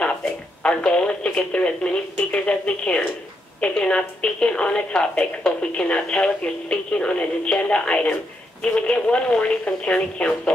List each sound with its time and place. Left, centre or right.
0.0 s a woman's voice: centre